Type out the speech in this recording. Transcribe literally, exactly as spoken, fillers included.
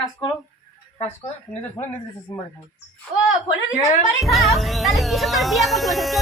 কাজ করো, কাজ করো, নিজের ফোনে নিজে রিচার্জ মারি খাও। ও, ফোনে রিচার্জ করে খাও, তাহলে কি সুন্দর বিয়া করতে বলছো।